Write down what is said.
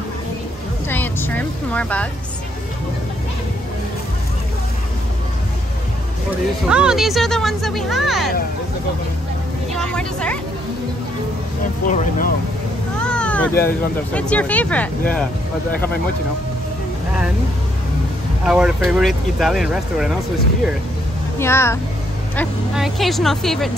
Giant shrimp, more bugs. Oh, these are the ones that we had. Yeah, this is the coconut. You want more dessert? I'm full right now. Ah. But yeah, these ones are so It's your good. Favorite. Yeah, but I have my mochi now. And our favorite Italian restaurant also is here. Yeah. Our occasional favorite.